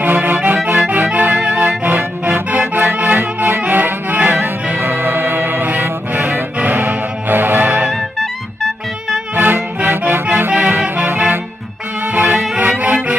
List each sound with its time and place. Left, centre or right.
0.0 s music: right
5.7 s music: right
9.3 s music: right